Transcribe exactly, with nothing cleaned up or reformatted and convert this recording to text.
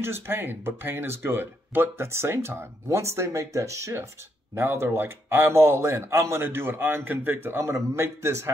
Is pain, but pain is good. But at the same time, once they make that shift, now they're like, I'm all in. I'm gonna do it. I'm convicted. I'm gonna make this happen.